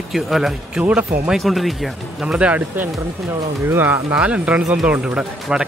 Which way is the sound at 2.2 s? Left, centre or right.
Centre.